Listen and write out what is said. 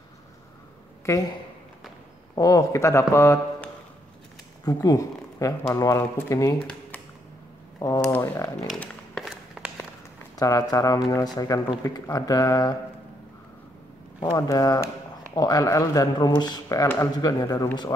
Oke. Oh, kita dapat buku ya, manual book ini. Oh ya, ini cara-cara menyelesaikan Rubik. Ada, oh, ada OLL dan rumus PLL juga nih, ada rumus.